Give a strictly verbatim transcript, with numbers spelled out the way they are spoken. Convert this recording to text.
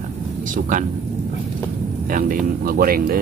Isukan yang di ngagoreng deui.